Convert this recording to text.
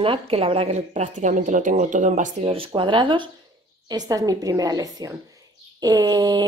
Que la verdad que prácticamente lo tengo todo en bastidores cuadrados. Esta es mi primera elección.